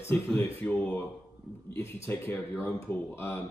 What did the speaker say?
Particularly if you take care of your own pool.